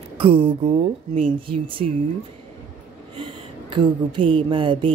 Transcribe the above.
Google means YouTube. Google paid my